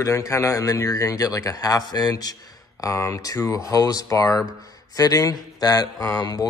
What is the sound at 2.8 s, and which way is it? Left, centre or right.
Speech, left.